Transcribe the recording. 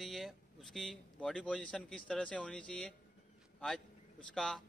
चाहिए, उसकी body position किस तरह से होनी चाहिए, आज उसका।